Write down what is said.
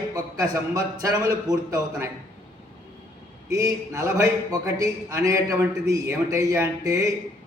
ఒక్క సంవత్సరములు పూర్తవుతున్నాయి. ఈ 41 అనేటువంటిది ఏమిటయ్యా అంటే,